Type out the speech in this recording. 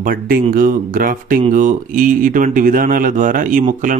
Budding, grafting ఇటువంటి విధానాల ద్వారా ఈ మొక్కలను.